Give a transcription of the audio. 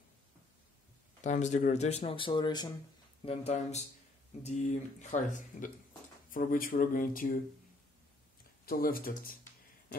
Times the gravitational acceleration, then times the height for which we're going to lift it.